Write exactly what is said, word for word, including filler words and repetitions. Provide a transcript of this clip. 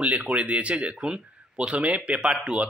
উল্লেখ করে দিয়েছে। দেখুন, প্রথমে পেপার টু।